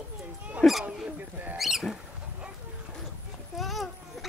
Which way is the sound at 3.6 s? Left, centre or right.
Centre.